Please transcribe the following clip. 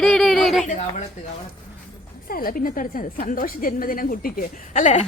പിന്നെ തുടച്ചത് സന്തോഷ ജന്മദിനം കുട്ടിക്ക് അല്ലേ?